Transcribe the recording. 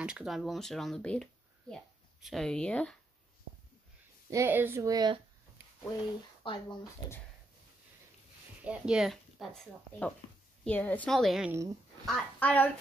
Because I vomited on the bed. Yeah. So yeah. That is where I vomited. Yeah. Yeah. That's not there. Oh. Yeah, it's not there anymore. I don't.